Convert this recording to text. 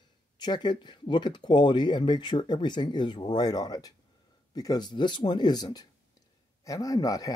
Check it, look at the quality, and make sure everything is right on it, because this one isn't, and I'm not happy.